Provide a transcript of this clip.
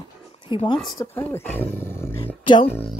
He wants to play with you. Don't.